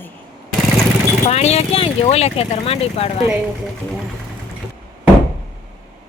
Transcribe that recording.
પાણીઓ ક્યાં ગયો? ઓલે ખેતર માંડવી પાડવા.